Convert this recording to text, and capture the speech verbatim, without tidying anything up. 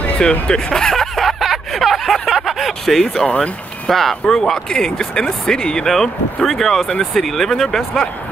Two, three. Shades on. Bow. We're walking just in the city, you know? Three girls in the city living their best life.